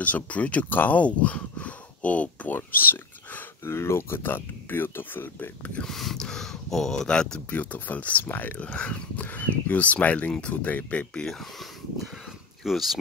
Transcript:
Is a pretty cow. Oh, Borsig. Look at that beautiful baby. Oh, that beautiful smile. You smiling today, baby. You